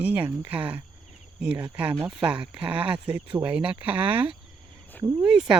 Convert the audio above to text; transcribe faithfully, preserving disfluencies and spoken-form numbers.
นี่หยังค่ะ นี่ล่ะค่ะมาฝากค่ะ สวยๆนะคะ อุ้ยเสา